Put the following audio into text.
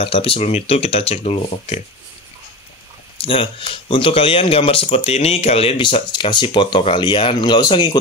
Tapi sebelum itu kita cek dulu. Oke. Nah, untuk kalian gambar seperti ini, kalian bisa kasih foto kalian, nggak usah ngikut.